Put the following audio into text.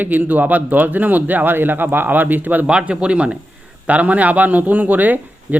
কিন্তু আবার 10 দিনের মধ্যে আবার এলাকা বা আবার বৃষ্টিপাত বাড়ছে পরিমাণে। তার মানে আবার নতুন করে যে।